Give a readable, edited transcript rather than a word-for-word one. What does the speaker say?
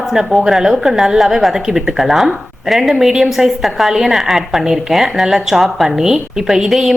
வாசனை போகிற அளவுக்கு நல்லாவே வதக்கி விட்டுக்கலாம். 2 மீடியம் சைஸ் தக்காளியை நான் ஆட் பண்ணியிருக்கேன், நல்லா சாப் பண்ணி. இப்போ இதையும்